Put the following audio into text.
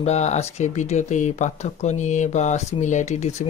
আমরা আজকে ভিডিওতে এই পার্থক্য নিয়ে বা সিমিলারিটি।